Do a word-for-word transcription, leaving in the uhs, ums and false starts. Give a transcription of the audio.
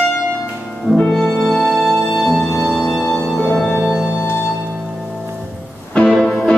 (no speech)